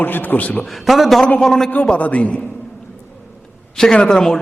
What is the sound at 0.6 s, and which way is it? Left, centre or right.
A man's voice, centre.